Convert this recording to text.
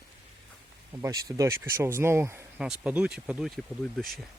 Бачите, дощ пішов знову. У нас падуть і падуть і падуть дощі.